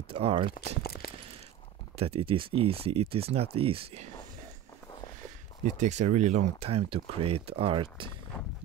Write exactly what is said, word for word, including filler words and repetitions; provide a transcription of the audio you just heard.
Art, that it is easy. It is not easy. It takes a really long time to create art.